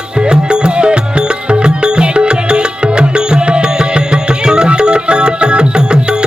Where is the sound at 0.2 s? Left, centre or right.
Right.